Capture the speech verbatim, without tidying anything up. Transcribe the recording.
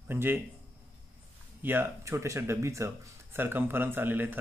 म्हणजे या छोट्याशा डबीचं सरकम्फरन्स आलेलं आहे.